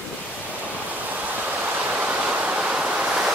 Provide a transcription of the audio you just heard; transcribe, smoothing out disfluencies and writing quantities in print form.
(no speech)